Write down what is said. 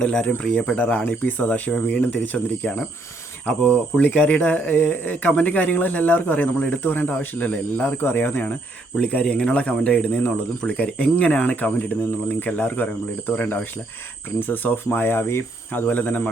എല്ലാവരും പ്രിയപ്പെട്ട റാണി പി സദാശിവൻ വീണ്ടും തിരിച്ചു വന്നിരിക്കുകയാണ്. അപ്പോൾ പുള്ളിക്കാരിയുടെ കമൻറ്റും കാര്യങ്ങളെല്ലാം എല്ലാവർക്കും അറിയാം, നമ്മൾ എടുത്തു പറയേണ്ട ആവശ്യമില്ലല്ലോ, എല്ലാവർക്കും അറിയാവുന്നതാണ് പുള്ളിക്കാരി എങ്ങനെയുള്ള കമൻറ്റാണ് ഇടുന്നതെന്നുള്ളതും പുള്ളിക്കാരി എങ്ങനെയാണ് കമൻറ്റ് ഇടുന്നതെന്നുള്ളത് നിങ്ങൾക്ക് എല്ലാവർക്കും അറിയാം, നമ്മൾ എടുത്തു പറയേണ്ട ആവശ്യമില്ല. പ്രിൻസസ് ഓഫ് മായാവി, അതുപോലെ തന്നെ.